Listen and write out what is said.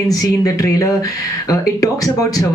Can see in the trailer, it talks about.